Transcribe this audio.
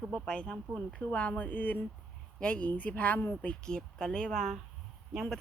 คือบ่ไปทางพุ้น คือว่ามื้ออื่นยายอิงสิพาหมู่ไปเก็บ ก็เลยว่ายังบ่